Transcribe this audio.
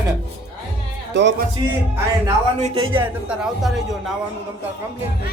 તો પછી આ નાવાનું થઈ જાય, તમ તાર આવતા રહેજો, નાવાનું તમ તાર કમ્પ્લીટ થઈ.